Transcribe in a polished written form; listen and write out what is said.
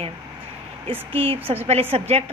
इसकी सबसे पहले सब्जेक्ट।